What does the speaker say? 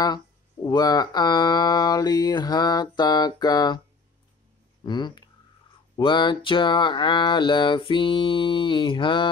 Wa alihataka. Wa ja'ala fiha.